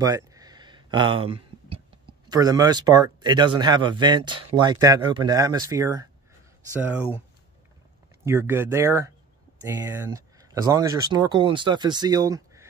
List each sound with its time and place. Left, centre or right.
0.0 s speech: centre
8.3 s speech: centre